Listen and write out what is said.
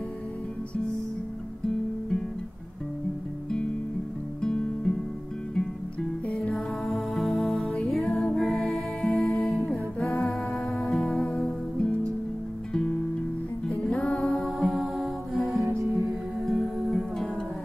In all you bring about, in all that you allow.